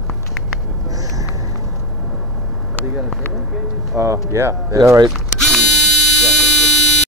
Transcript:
Are they gonna take it? Yeah. Yeah, all right. Yeah.